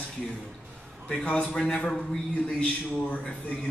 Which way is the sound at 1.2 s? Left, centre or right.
Left.